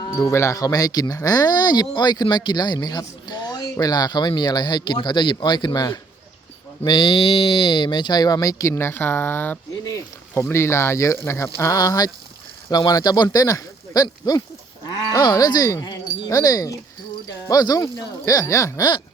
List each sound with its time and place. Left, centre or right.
0.0 s speech: left
6.8 s speech: left
9.8 s a sound: left
10.4 s speech: left
11.6 s speech: left
18.8 s a sound: left